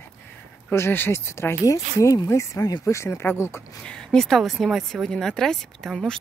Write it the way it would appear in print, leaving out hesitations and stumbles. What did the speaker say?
Уже 6 утра есть, и мы с вами вышли на прогулку. Не стала снимать сегодня на трассе, потому что